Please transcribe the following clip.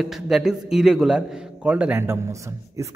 That is irregular, called random motion.